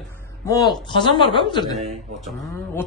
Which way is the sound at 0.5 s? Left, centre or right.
Centre.